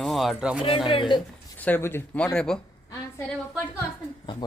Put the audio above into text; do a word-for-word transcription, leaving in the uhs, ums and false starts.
ఆ డ్రమ్ములో. సరే బుజ్జి, మోటార్ అయిపో. ఆ, సరే, పట్టుకో, వస్తాను.